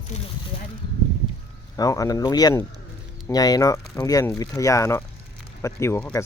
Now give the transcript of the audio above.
เอาอันนั้นโรงเรียน ใหญ่เนาะโรงเรียนวิทยาเนาะ ปะติ๋วเขาก็